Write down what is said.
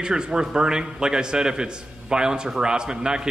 Sure it's worth burning. Like I said, if it's violence or harassment, in that case,